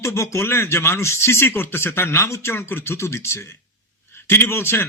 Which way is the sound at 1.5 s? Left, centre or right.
Left.